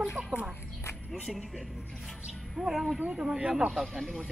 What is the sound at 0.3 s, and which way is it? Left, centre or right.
Roaring cats, right.